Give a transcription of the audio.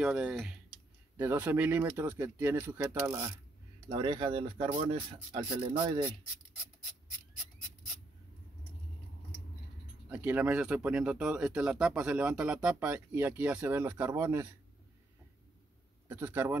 De 12 milímetros que tiene sujeta la oreja de los carbones al solenoide. Aquí en la mesa estoy poniendo todo. Esta es la tapa, se levanta la tapa y aquí ya se ven los carbones. Estos carbones.